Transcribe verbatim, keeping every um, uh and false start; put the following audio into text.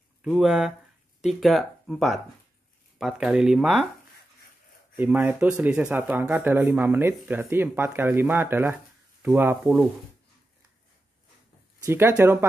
dua, tiga, empat. empat kali lima, lima itu selisih satu angka adalah lima menit, berarti empat kali lima adalah dua puluh. Jika jarum